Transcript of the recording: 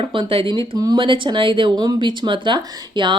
ಮಾಡ್ಕೊತಾ ಇದ್ದೀನಿ. ತುಂಬಾ ಚೆನ್ನಾಗಿದೆ ಓಮ್ ಬೀಚ್ ಮಾತ್ರ.